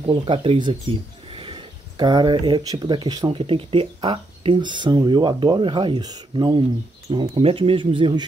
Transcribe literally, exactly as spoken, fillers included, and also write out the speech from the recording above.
Vou colocar três aqui. Cara, é o tipo da questão que tem que ter atenção. Eu adoro errar isso. Não, não comete os mesmos erros.